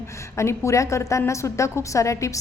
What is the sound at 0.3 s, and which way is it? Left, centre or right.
A woman's voice, left.